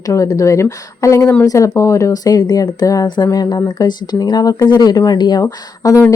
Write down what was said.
ുള്ളൊരിത് വരും. അല്ലെങ്കിൽ നമ്മൾ ചിലപ്പോൾ ഓരോ ദിവസം എഴുതി അടുത്ത ദിവസം വേണ്ടാന്നൊക്കെ വെച്ചിട്ടുണ്ടെങ്കിൽ അവർക്ക് ചെറിയൊരു മടിയാവും. അതുകൊണ്ട്.